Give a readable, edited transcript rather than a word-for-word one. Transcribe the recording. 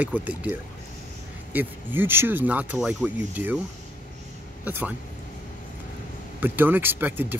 Like what they do. If you choose not to like what you do, that's fine. But don't expect a different